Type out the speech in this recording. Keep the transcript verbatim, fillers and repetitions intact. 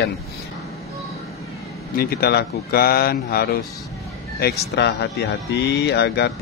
Ini kita lakukan harus ekstra hati-hati agar